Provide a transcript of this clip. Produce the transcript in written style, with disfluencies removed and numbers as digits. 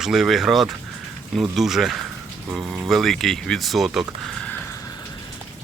Можливий град, ну, дуже великий відсоток.